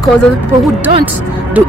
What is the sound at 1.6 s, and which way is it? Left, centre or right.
Speech, centre.